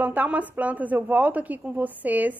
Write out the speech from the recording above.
Plantar umas plantas, eu volto aqui com vocês.